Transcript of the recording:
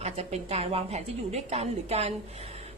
อาจจะเป็นการวางแผนจะอยู่ด้วยกันหรือการ